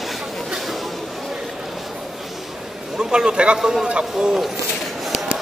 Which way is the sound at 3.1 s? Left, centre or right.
Right.